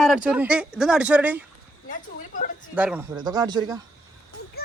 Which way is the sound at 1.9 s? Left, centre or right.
Left.